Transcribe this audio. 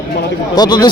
কত?